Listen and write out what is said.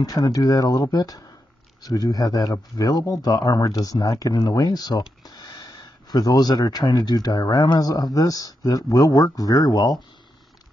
Kind of do that a little bit. So we do have that available. The armor does not get in the way, so for those that are trying to do dioramas of this, that will work very well.